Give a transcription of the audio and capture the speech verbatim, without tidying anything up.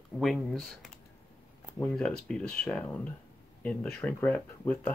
Wings, Wings at the Speed of Sound in the shrink wrap with the